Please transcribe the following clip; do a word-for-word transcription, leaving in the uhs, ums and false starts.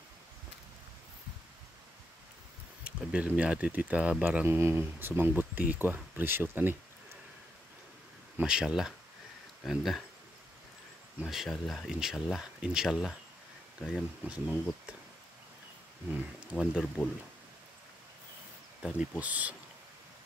Kabil mi ati tita barang sumangbuti ko presyo tani. Masyaallah. Ganda. Masyaallah, insyaallah, insyaallah. Kaya masumangbot. Hmm, wonderful. Tanipos.